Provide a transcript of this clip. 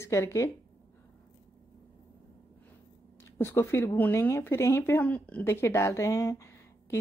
करके उसको फिर भूनेंगे। फिर यहीं पे हम देखिए डाल रहे हैं कि।